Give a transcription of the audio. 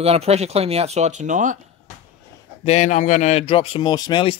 We're going to pressure clean the outside tonight. Then I'm going to drop some more smelly.